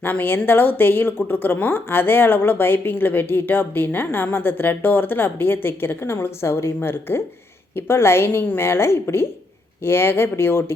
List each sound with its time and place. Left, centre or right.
0.0 s a woman's voice: left